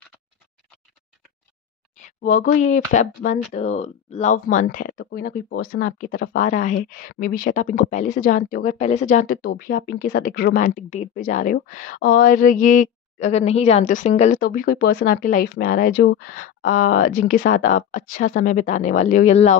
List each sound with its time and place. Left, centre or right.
2.0 s speech: left